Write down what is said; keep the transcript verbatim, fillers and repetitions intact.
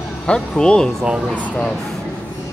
How cool is all this stuff?